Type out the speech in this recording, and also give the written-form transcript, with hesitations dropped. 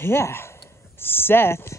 Yeah, Seth.